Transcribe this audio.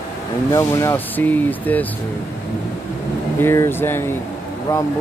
And no one else sees this or hears any rumbling.